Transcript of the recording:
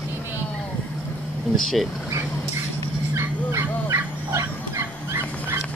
In the shade.